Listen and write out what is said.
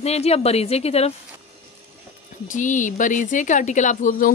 जी अब बरीज़े की तरफ। जी बरीज़े का आर्टिकल आप लोगों।